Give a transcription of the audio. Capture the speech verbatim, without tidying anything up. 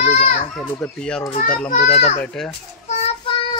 जा रहे हैं खेलू के पियर और इधर लंबू दादा बैठे हैं।